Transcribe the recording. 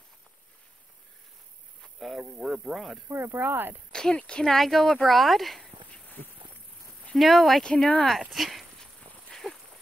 We're abroad. We're abroad. Can I go abroad? No, I cannot.